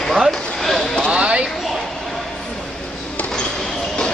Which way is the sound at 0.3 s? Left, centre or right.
Centre.